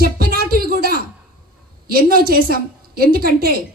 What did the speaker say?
చెప్పనాటివి కూడా ఎన్నో చేశాం. ఎందుకంటే